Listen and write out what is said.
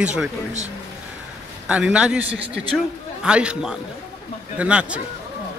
Israeli police. And in 1962, Eichmann, the Nazi,